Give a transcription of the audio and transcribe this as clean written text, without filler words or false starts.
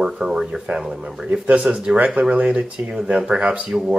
Or your family member. If this is directly related to you, then perhaps you